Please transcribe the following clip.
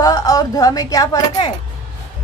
और ध में क्या फर्क है?